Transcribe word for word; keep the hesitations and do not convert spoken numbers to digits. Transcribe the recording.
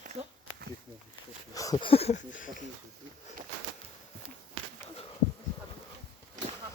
Co?